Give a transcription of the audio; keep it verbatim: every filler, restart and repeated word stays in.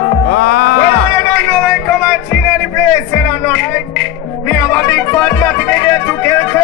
Ah. Well, you don't know when come and in the place, you don't know, right? Me have a big fat matic in there to kill.